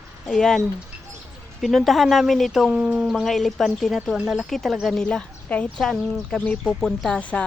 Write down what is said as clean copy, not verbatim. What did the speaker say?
Ayan. Pinuntahan namin itong mga elepante na to. Ang lalaki talaga nila. Kahit saan kami pupunta sa